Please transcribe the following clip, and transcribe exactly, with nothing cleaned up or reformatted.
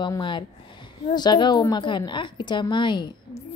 VaMwari, zvakaoma kani. Ah, kuita mai.